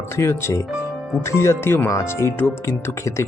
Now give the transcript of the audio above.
অর্থই হচ্ছে পুঁটি জাতীয় মাছ। এই টোপ কিন্তু খেতে।